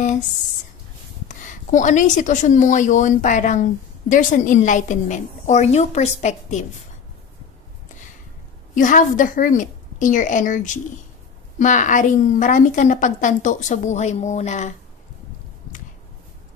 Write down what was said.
Kung ano yung sitwasyon mo ngayon, parang there's an enlightenment or new perspective. You have the Hermit in your energy. Maaaring marami kang napagtanto sa buhay mo na.